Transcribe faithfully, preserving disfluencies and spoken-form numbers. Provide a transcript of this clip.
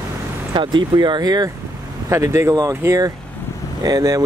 How deep we are here. Had to dig along here, and then we